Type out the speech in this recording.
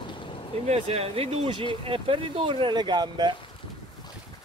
Invece riduci e per ridurre le gambe.